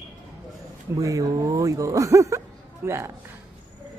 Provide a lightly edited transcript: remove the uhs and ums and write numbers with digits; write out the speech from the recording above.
뭐예요, 이거? 뭐야.